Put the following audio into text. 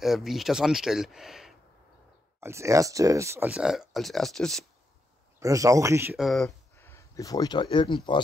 Wie ich das anstelle. Als erstes besauche ich, bevor ich da irgendwas